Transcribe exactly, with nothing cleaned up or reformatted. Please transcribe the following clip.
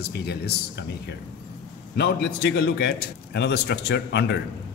Medialis coming here. Now let's take a look at another structure under.